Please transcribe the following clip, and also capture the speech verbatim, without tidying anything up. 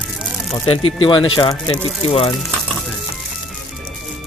O, ten fifty-one na siya. ten fifty-one.